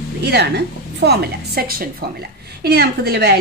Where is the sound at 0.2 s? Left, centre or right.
Right.